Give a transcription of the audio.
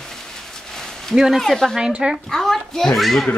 You want to sit behind her? I want this. Hey, look at